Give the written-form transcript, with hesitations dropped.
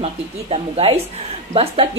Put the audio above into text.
Makikita mo guys. Basta.